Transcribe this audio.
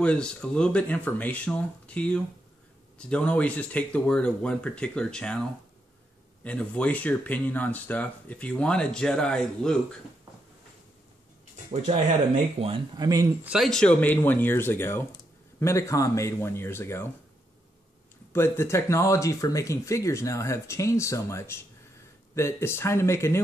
Was a little bit informational to you. So don't always just take the word of one particular channel and to voice your opinion on stuff. If you want a Jedi Luke, which I had to make one. I mean, Sideshow made one years ago. Medicom made one years ago. But the technology for making figures now have changed so much that it's time to make a new